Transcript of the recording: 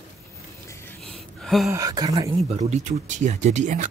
Karena ini baru dicuci ya, jadi enak.